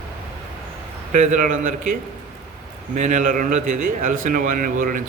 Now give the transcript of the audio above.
ప్రజలందరికీ మే నెల 2వ తేదీ అలసిన వారిని ఊరడించు.